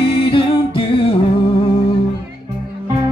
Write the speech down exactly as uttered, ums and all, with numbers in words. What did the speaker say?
Didn't do.